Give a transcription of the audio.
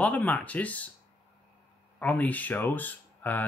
A lot of matches on these shows.